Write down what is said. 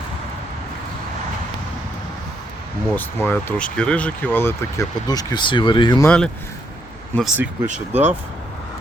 Мост має трошки рижиків, але таке. Подушки всі в оригіналі. На всіх пише DAF.